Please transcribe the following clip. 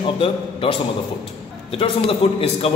Of the dorsum of the foot. The dorsum of the foot is covered.